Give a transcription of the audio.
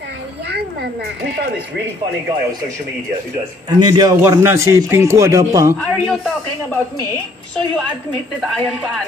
Sayang, Mama. We found this really funny guy on social media who does. Ini dia warna si Pinku ada apa? Are you talking about me? So you admit that I am